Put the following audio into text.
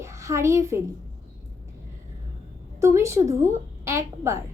হারিয়ে ফেলি। তুমি শুধু একবার।